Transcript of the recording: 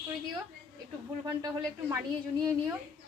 করে দিও, একটু ভুল ঘন্টা হলে একটু মানিয়ে জুনিয়ে নিও।